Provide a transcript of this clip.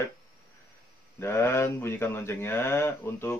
Dan bunyikan loncengnya untuk